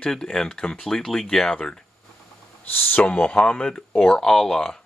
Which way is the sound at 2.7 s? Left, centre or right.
Left.